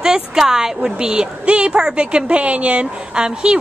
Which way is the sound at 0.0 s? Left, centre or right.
Centre.